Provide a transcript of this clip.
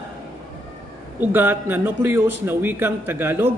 Ugat na nucleus na wikang Tagalog.